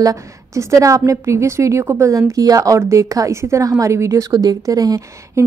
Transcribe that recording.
जिस तरह आपने प्रीवियस वीडियो को पसंद किया और देखा, इसी तरह हमारी वीडियोस को देखते रहें।